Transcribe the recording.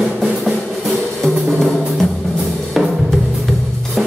(no speech)